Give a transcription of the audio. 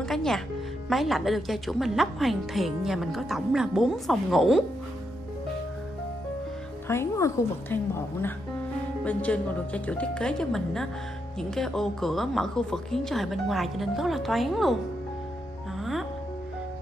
Cả nhà. Máy lạnh đã được gia chủ mình lắp hoàn thiện. Nhà mình có tổng là 4 phòng ngủ. Thoáng qua khu vực thang bộ nè. Bên trên còn được gia chủ thiết kế cho mình đó những cái ô cửa mở khu vực giếng trời bên ngoài, cho nên rất là thoáng luôn. Đó.